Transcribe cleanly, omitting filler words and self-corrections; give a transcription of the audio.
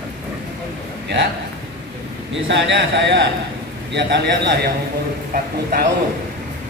Ya. Misalnya saya, ya kalianlah yang umur 40 tahun.